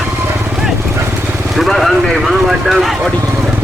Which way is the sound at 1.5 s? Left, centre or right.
Centre.